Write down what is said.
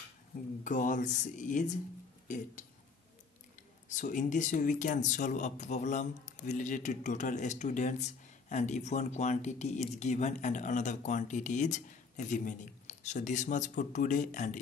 Girls is 18. So in this way we can solve a problem related to total students, and if one quantity is given and another quantity is remaining. So this much for today, and.